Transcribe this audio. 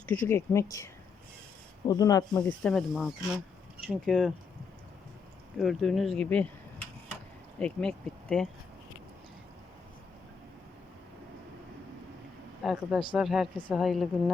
Küçük ekmek, odun atmak istemedim altına. Çünkü gördüğünüz gibi ekmek bitti. Arkadaşlar, herkese hayırlı günler.